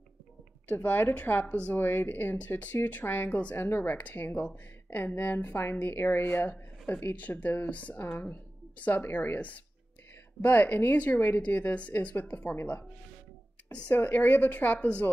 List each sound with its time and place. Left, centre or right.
0.8 s a woman's voice: left
3.6 s a woman's voice: left